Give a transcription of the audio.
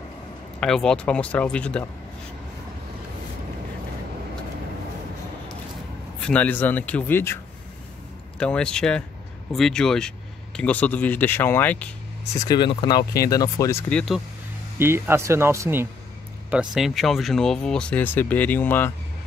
Aí eu volto para mostrar o vídeo dela. Finalizando aqui o vídeo. Então este é o vídeo de hoje. Quem gostou do vídeo, deixar um like, se inscrever no canal quem ainda não for inscrito e acionar o sininho para sempre que tiver um vídeo novo vocês receberem uma